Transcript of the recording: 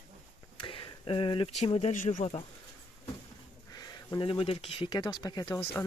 Le petit modèle, je le vois pas. On a le modèle qui fait 14 par 14, 1